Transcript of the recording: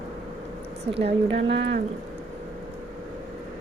เสร็จแล้วอยู่ด้านล่าง